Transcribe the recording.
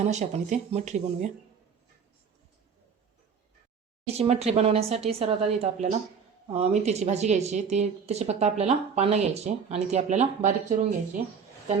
अशी आपण इथे मठरी बनवूया. मेथीची मठरी बनवण्यासाठी सर्वात आधी इथं आपल्याला मेथीची भाजी घ्यायची. त्याची फक्त आपल्याला पानं घ्यायची आणि ती आपल्याला बारीक चिरून घ्यायची.